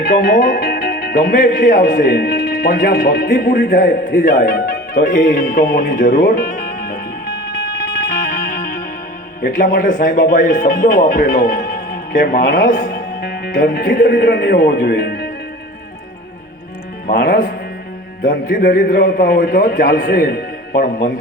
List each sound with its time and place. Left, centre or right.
0.0 s speech: left
9.4 s speech: left
17.1 s a man's voice: left